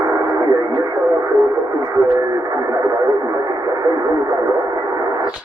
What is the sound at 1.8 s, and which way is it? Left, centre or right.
Radio, right.